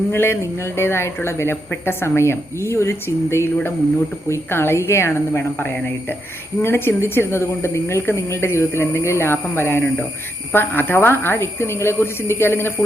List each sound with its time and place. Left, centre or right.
0.1 s speech: left